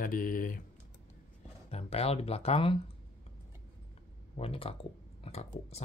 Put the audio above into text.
Ditempel di belakang. Wah, ini kaku, kaku.